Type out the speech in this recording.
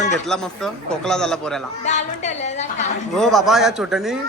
घेतला मस्त, खोकला झाला पोऱ्याला. डालून ठेवलं. हो बाबा, या छोट्यानी.